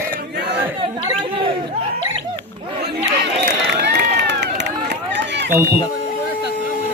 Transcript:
कौतुक.